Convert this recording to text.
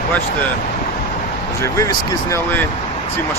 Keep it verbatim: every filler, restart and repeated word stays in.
Бачите, вже вивіски зняли, ці.